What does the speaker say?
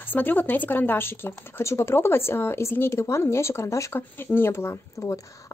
Смотрю вот на эти карандашики. Хочу попробовать. Из линейки The One у меня еще карандашика не было. Вот.